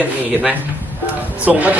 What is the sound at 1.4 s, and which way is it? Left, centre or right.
Speech, right.